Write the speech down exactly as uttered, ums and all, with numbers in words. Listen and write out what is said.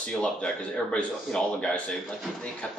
Seal up that, because everybody's, you know, all the guys say, like, they cut